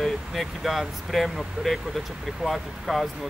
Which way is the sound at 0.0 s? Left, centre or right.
Centre.